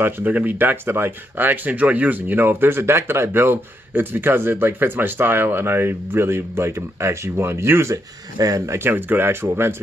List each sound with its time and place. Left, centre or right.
0.0 s speech: right
8.4 s speech: right
8.7 s speech: right